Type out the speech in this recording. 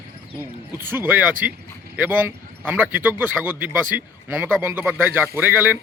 উৎসুক হয়ে আছি এবং আমরা কৃতজ্ঞ সাগরদ্বীপবাসী। মমতা বন্দ্যোপাধ্যায় যা করে গেলেন।